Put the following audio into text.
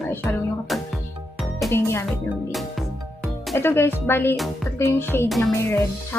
Eyeshadow nyo kapag ito yung ginamit yung base. Ito guys, bali, tatlo yung shade niya, may red,